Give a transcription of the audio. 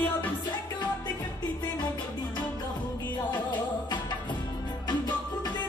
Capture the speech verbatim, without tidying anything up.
توں سائیکلاں تے گڈی تے میں گڈی جوگا ہو گیا۔ باپو۔